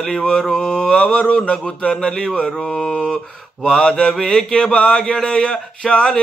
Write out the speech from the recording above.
ನಲಿವರು, ಅವರು ನಗುತ ನಲಿವರು. ವಾದವೇಕೆ ಬಾಗೆಳೆಯ ಶಾಲೆ.